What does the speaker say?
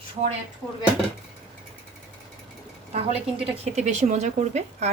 সর অ্যাড করবেন, তাহলে কিন্তু এটা খেতে বেশি মজা করবে। আর